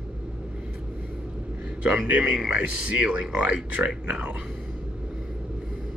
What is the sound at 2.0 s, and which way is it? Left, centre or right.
Speech, right.